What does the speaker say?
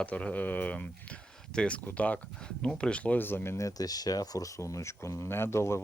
Тиску, так. Ну, прийшлось замінити ще форсуночку. Не доливати.